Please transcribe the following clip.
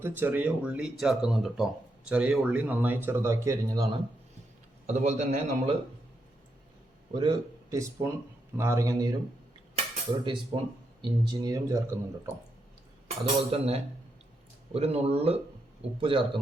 ചെറിയ ഉള്ളി ചേർക്കുന്നുണ്ട് കേട്ടോ. ചെറിയ ഉള്ളി നന്നായി ചെറുതാക്കി അരിഞ്ഞതാണ്. അതുപോലെ തന്നെ നമ്മൾ ഒരു ടീസ്പൂൺ നാരങ്ങ നീരും ഒരു ടീസ്പൂൺ ഇഞ്ചി നീരും ചേർക്കുന്നുണ്ട് കേട്ടോ. അതുപോലെ തന്നെ ഒരു നുള്ള് ഉപ്പ് ചേർക്കുന്നുണ്ട്.